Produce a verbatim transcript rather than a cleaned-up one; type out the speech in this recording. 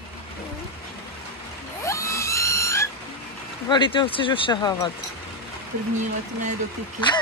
Vali, ty ho chceš ošahávat. První letmé dotyky.